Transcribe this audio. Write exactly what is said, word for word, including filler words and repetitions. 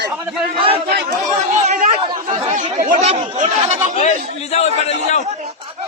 লিজাও, ওই পারে লিজাও।